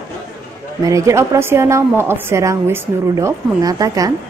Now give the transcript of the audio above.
Manajer Operasional Mall of Serang Wisnu Rudolf mengatakan,